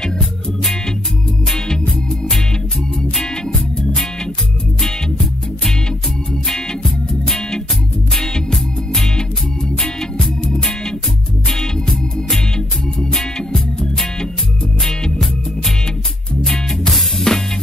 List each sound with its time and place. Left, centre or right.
2.0 s music: left
10.4 s music: left
16.4 s music: centre